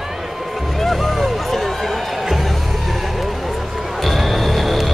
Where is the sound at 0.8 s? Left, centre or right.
Centre.